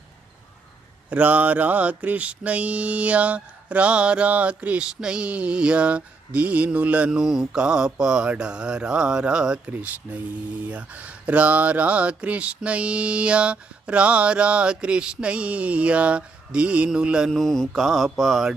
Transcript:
రారా కృష్ణయ్య రారా కృష్ణయ్య దీనులను కాపాడ రారా కృష్ణయ్య. రారా కృష్ణయ్య రారా కృష్ణయ్య దీనులను కాపాడ.